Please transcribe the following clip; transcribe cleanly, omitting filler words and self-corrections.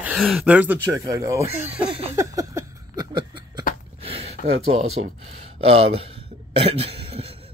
There's the chick I know. That's awesome. And.